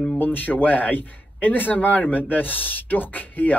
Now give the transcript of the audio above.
Munch away. In this environment, they're stuck here.